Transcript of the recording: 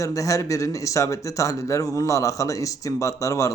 Her birinin isabetli tahlilleri ve bununla alakalı istinbatları vardır.